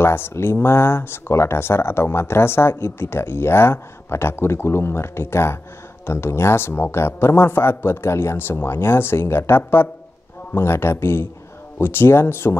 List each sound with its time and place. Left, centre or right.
0.0 s speech: left